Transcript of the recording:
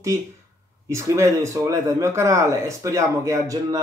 Iscrivetevi se volete al mio canale e speriamo che a gennaio.